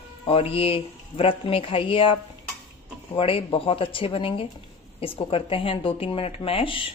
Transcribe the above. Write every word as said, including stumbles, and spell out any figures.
और ये व्रत में खाइए आप, वड़े बहुत अच्छे बनेंगे। इसको करते हैं दो तीन मिनट मैश।